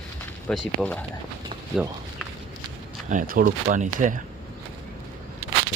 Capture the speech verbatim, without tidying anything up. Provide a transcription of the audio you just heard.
પછી પવાય. જો, અહીંયા થોડુંક પાણી છે.